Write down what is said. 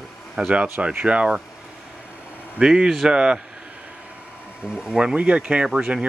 Has outside shower. These, when we get campers in here,